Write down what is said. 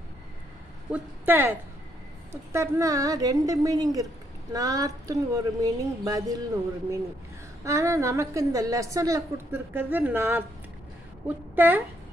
உத்தர், உத்தர்னா ரெண்டு மீனிங் இருக்குது. நார்த்துன்னு ஒரு மீனிங், பதில்னு ஒரு மீனிங். ஆனால் நமக்கு இந்த லெசனில் கொடுத்துருக்கிறது நார்த். உத்தர்.